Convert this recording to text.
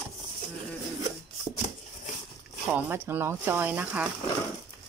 ของมาจากน้องจอยนะคะ